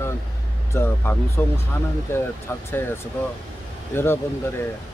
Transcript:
저 방송하는 데 자체에서도 여러분들이.